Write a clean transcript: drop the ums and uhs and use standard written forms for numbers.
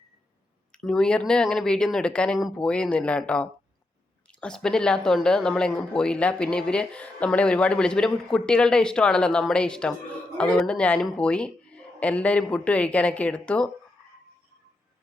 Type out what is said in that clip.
New ഇയറിന് അങ്ങനെ video ഒന്നും എടുക്കാനെങ്ങും പോയൊന്നുമില്ല കേട്ടോ. ഹസ്ബൻഡ് ഇല്ലാത്തതുകൊണ്ട് നമ്മളെങ്ങും പോയില്ല. പിന്നെ ഇവർ നമ്മളെ ഒരുപാട് വിളിച്ചു. പിന്നെ കുട്ടികളുടെ ഇഷ്ടമാണല്ലോ നമ്മുടെ ഇഷ്ടം. അതുകൊണ്ട് ഞാനും പോയി. എല്ലാവരും പുട്ട് കഴിക്കാനൊക്കെ എടുത്തു.